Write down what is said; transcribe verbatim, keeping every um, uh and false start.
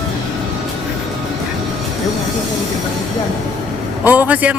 Yung Oo, kasi ang